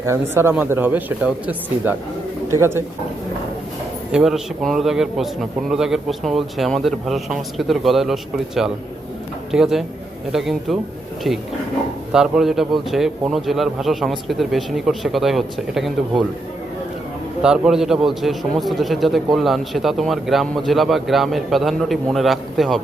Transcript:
Answer আমাদের হবে সেটা হচ্ছে সি দাগ। ঠিক আছে, এবার আসছি 15 দাগের প্রশ্ন। 15 দাগের প্রশ্ন বলছে আমাদের ভাষা সংস্কৃতের গলায় লস্করি চাল। ঠিক আছে, এটা কিন্তু ঠিক। তারপরে যেটা বলছে কোনো জেলার ভাষা সংস্কৃতের বেশি নিকট সে কথাই হচ্ছে, এটা কিন্তু ভুল। তারপরে যেটা বলছে সমস্ত দেশের যাতে কল্যাণ সেটা তোমার গ্রাম্য জেলা বা গ্রামের প্রাধান্যটি মনে রাখতে হবে।